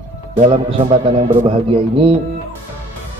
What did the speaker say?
Dalam kesempatan yang berbahagia ini,